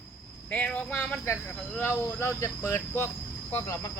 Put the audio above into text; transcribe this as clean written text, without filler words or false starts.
แดดออกมามันจะเราจะเปิดก๊อกก๊อกเรามัน